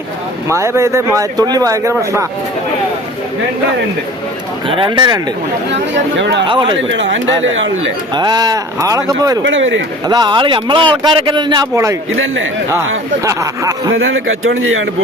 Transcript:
മഴ പെയ്ത് മഴത്തുള്ളി ഭയങ്കര പ്രശ്നമാ. രണ്ട് രണ്ട്. ആ, കൊണ്ടുപോയിക്കോ. ആളൊക്കെ ഇപ്പൊ വരും. അതാ ആള്, നമ്മളെ ആൾക്കാരൊക്കെ തന്നെയാ പോണത്. ഇതല്ലേ? ആ. ഇതാണ് കച്ചവടം ചെയ്യാണ്.